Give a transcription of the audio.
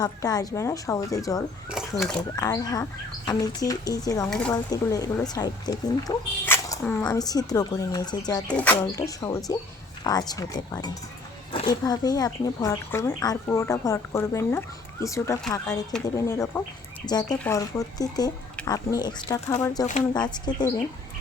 ভাবটা আসবে না, সহজে জল সরে যাবে। আর হ্যাঁ, আমি যে এই যে রঙের বালতিগুলো, এগুলো সাইড দিয়ে কিন্তু আমি ছিদ্র করে নিয়েছি যাতে জলটা সহজে পাস হতে পারে। এভাবেই আপনি ভরাট করবেন, আর পুরোটা ভরাট করবেন না, কিছুটা ফাঁকা রেখে দেবেন এরকম, যাতে পরবর্তীতে আপনি এক্সট্রা খাবার যখন গাছকে দেবেন।